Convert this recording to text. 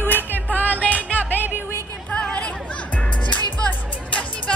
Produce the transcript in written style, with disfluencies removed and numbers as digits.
We can parlay now, baby, we can party. She bush, especially.